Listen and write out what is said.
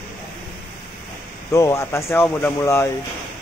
Tuh atasnya Om udah mulai.